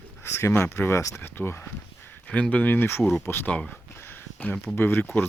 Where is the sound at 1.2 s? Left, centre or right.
Left.